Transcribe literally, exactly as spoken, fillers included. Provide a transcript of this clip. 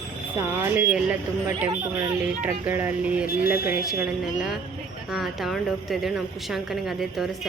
ಸಾಲಿಗೆಲ್ಲ ತುಂಬ ಟೆಂಪೋಗಳಲ್ಲಿ, ಟ್ರಕ್ಗಳಲ್ಲಿ ಎಲ್ಲ ಗಣೇಶಗಳನ್ನೆಲ್ಲ ತಗೊಂಡು ಹೋಗ್ತಾಯಿದ್ರು. ನಮ್ಮ ಕುಶಾಂಕನಿಗೆ ಅದೇ ತೋರಿಸ್ತಾ.